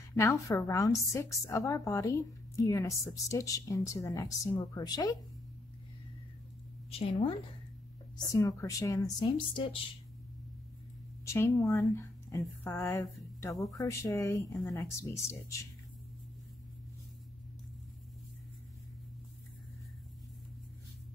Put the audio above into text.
Now for round 6 of our body, you're going to slip stitch into the next single crochet, chain 1, single crochet in the same stitch, chain 1, and 5 double crochet in the next V-stitch.